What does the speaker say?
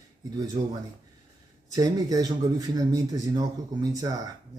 i due giovani. Cemmi, che adesso anche lui finalmente il ginocchio comincia